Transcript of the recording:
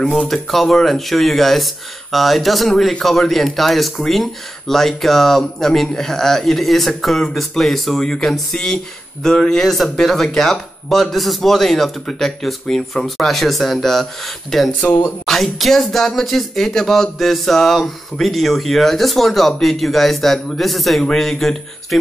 Remove the cover and show you guys. It doesn't really cover the entire screen, like it is a curved display, so you can see there is a bit of a gap, but this is more than enough to protect your screen from scratches and dents. So I guess that much is it about this video here. I just want to update you guys that this is a really good screen.